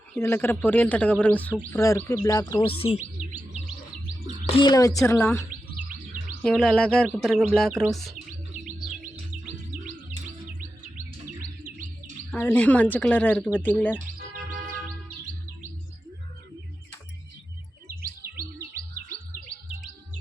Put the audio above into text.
இதில் இருக்கிற பொரியல் தட்டை பாருங்க, சூப்பராக இருக்குது. பிளாக் ரோஸி கீழே வச்சிடலாம். எவ்வளோ அழகாக இருக்குது பாருங்கள் பிளாக் ரோஸ். அதுலேயே மஞ்சள் கலராக இருக்குது பார்த்தீங்களா.